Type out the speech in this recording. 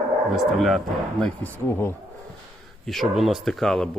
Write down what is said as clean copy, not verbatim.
Виставляти на якийсь угол. І щоб воно стикало, бо.